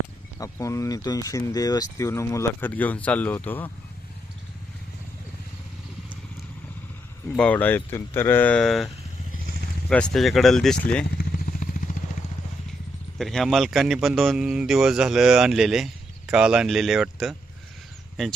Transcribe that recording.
आपण इथून शिंदे वस्तीवरून मुलाखत घेऊन चाललो होतो बावडा इथून, तर रस्त्याच्या कडेला दिसले. तर ह्या मालकांनी पण 2 दिवस झालं आणलेले, काल आणलेले वाटतं. यांच्या.